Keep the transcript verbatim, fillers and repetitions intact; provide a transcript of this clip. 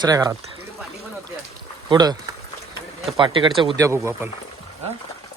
दुसऱ्या घरात पुढं तर पाटीकडच्या उद्या बघू आपण.